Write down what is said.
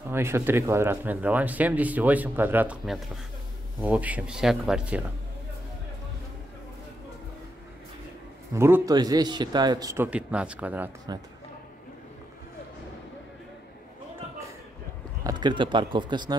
Ну, еще 3 квадратных метра. Добавим 78 квадратных метров. В общем, вся квартира. Брутто здесь считают 115 квадратных метров. Так. Открытая парковка.